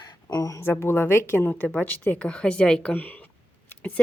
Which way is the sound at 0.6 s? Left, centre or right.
Left.